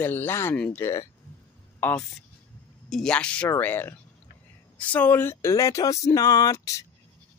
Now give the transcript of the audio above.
The land of Yasharel. So let us not